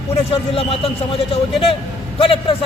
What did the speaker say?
पुणे शहर जिल्हा मातंग समाजाच्या वतीने कलेक्टर.